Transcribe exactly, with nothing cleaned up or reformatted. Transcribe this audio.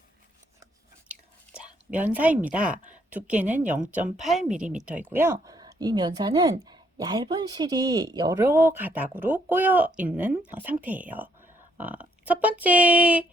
자, 면사입니다. 두께는 영 점 팔 밀리미터이고요. 이 면사는 얇은 실이 여러 가닥으로 꼬여 있는 상태예요. 어, 첫 번째.